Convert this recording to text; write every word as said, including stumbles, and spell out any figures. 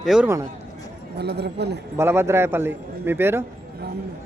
ఏ ఊరు మన? బలద్రపల్లి. బలభద్రాయపల్లి. మీ పేరు? రాము.